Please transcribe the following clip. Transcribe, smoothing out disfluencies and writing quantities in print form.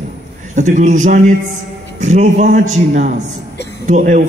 Dlatego różaniec prowadzi nas do